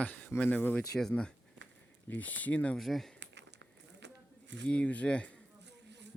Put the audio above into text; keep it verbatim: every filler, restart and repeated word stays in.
У мене величезна ліщина вже. Їй вже.